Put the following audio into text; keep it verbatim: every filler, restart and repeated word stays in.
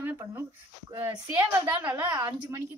பண்ணணும். சேவல் தான் நல்லா அஞ்சு மணிக்கு.